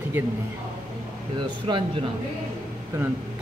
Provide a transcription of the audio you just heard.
되겠네. 그래서 술안주나 또는.